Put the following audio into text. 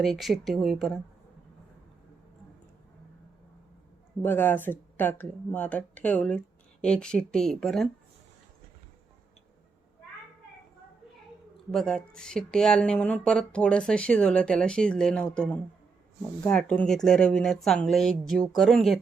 एक शिट्टी होईपर्यंत. बघा असं टाकलं. मग आता ठेवले एक शिट्टी येईपर्यंत. बघा शिट्टी आली नाही म्हणून परत थोडंसं शिजवलं, त्याला शिजले नव्हतं म्हणून. मग घाटून घेतलं रवीनं, चांगलं एक जीव करून घेतलं.